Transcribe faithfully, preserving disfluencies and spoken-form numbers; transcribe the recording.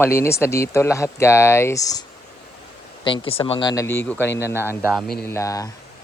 Malinis na dito lahat, guys. Thank you sa mga naligo kanina na ang dami nila.